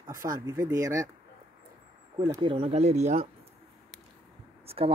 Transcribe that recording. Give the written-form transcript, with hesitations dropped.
A farvi vedere quella che era una galleria scavata.